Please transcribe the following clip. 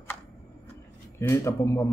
Okey, kita pun buat.